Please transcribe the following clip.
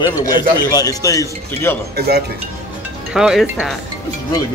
Everywhere. Exactly. Like it stays together. Exactly. How is that? This is really good.